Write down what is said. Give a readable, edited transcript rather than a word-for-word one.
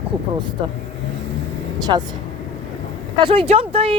Просто. Час. Кажу, йдемо до.